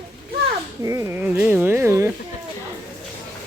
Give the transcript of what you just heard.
Come.